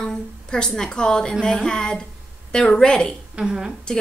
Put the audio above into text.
Person that called and they were ready to go.